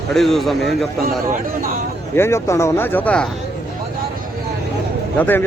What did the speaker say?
అడిగి చూద్దాం ఏం చెప్తున్నారు. ఏం చెప్తున్నావు జత? జత ఏం?